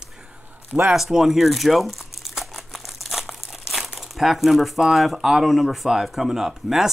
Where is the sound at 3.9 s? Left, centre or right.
Centre.